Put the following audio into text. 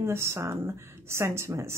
The Sun sentiments.